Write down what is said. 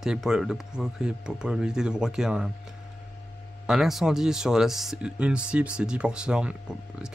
De provoquer, probabilité de provoquer un incendie sur une cible, c'est 10%.